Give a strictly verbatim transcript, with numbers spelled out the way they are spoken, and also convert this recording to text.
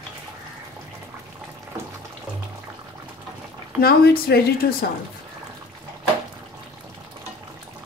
Now it's ready to serve.